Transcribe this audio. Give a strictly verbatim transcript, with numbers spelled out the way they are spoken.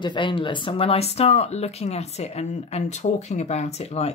Of endless. And when I start looking at it and, and talking about it like